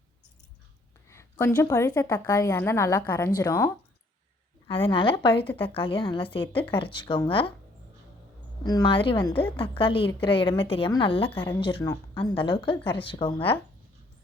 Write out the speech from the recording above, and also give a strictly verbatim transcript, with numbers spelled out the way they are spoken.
கொஞ்சம் பழுத்த தக்காளியாக இருந்தால் நல்லா கரைஞ்சிரும். அதனால் பழுத்த தக்காளியை நல்லா சேர்த்து கரைச்சிக்கோங்க. இந்த மாதிரி வந்து தக்காளி இருக்கிற இடமே தெரியாமல் நல்லா கரைஞ்சிடணும். அந்த அளவுக்கு கரைச்சிக்கோங்க.